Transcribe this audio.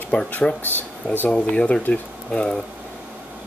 Bar trucks, as all the other.